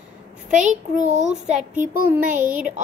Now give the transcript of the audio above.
Fake rules that people made.